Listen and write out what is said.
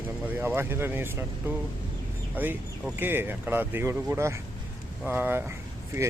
అది అవహేళన చేసినట్టు అది ఓకే. అక్కడ దేవుడు కూడా.